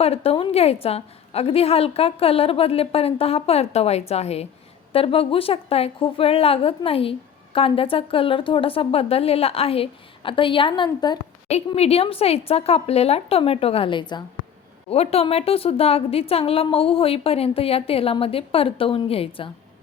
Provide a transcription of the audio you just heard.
परतवून घ्यायचा. अगदी हलका कलर बदलेपर्यंत हा परतवायचा आहे. तर बघू शकताय, खूप वेळ लागत नाही, कांद्याचा कलर थोडासा बदललेला आहे. आता यानंतर एक मीडियम साईजचा कापलेला टोमॅटो घालायचा व टोमॅटोसुद्धा अगदी चांगला मऊ होईपर्यंत या तेलामध्ये परतवून घ्यायचा.